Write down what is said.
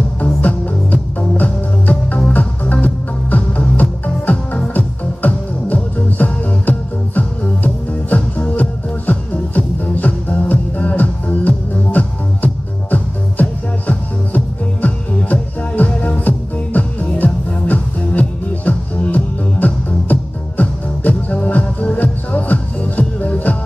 我种下一颗种子，终于长出了果实。今天是个伟大日子，摘下星星送给你，摘下月亮送给你，让太阳每天为你升起，变成蜡烛燃烧自己，只为照。